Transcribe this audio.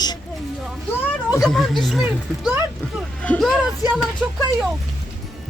Dur o zaman düşmeyin. Dur. Dur, o siyahlar çok kayıyor.